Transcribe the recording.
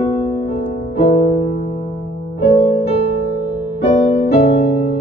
(no speech)